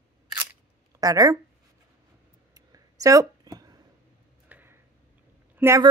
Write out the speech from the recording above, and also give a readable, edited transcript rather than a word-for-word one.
Better. So, never